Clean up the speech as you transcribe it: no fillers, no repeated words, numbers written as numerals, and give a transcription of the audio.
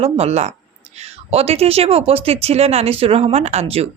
মোল্লা। অতিথি হিসেবে উপস্থিত ছিলেন আনিসুর রহমান আঞ্জু।